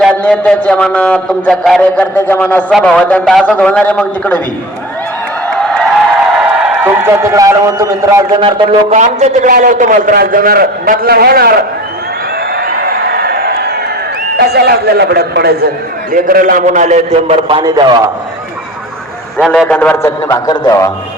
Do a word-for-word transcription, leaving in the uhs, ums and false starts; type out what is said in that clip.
नेत्याच्या मनात, तुमच्या कार्यकर्त्याच्या मनात सभा होत्या तर असंच होणार आहे. मग तिकडे बी तुमच्या तिकडे आलं म्हणून तुम्ही त्रास देणार, तर लोक आमच्या तिकडे आल्यावर तुम्हाला त्रास देणार, बदला होणार. कशाला असल्या लफड्यात पडायचं? लेकरं लांबून आले, थेंबर पाणी द्यावा त्यांना, एखाद्या बार चटणी भाकर द्यावा.